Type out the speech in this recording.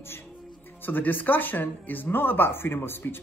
So the discussion is not about freedom of speech.